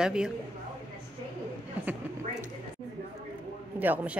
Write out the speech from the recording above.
Love you. Hindi ako masyado.